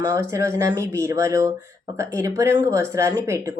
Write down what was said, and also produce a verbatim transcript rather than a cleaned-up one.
అమావాస్య రోజున మీ బీరువాలో ఒక ఎరుపు రంగు వస్త్రాన్ని పెట్టుకో.